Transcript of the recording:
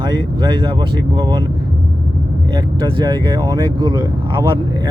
High rise আবাসিক ভবন একটা জায়গায় অনেকগুলো, আবার।